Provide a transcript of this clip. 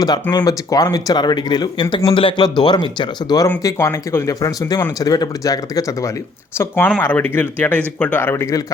దర్పణాల మధ్య కోణం ఇచ్చారు 60 డిగ్రీలు. ఇంతకు ముందు లెక్కలో దూరం ఇచ్చారు. సో దూరంకి కోణంకి కొంచెం డిఫరెన్స్ ఉంది, మనం చదివేటప్పుడు జాగ్రత్తగా చదవాలి. సో కోణం 60 డిగ్రీలు, theta is equal to 60 డిగ్రీలు.